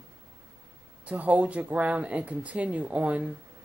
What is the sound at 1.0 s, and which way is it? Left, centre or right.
Speech, right.